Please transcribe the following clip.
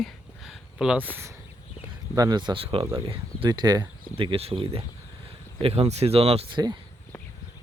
Plus ধানের চাষ করা যাবে, দুইটা দিকে সুবিধা। এখন সিজন আসছে।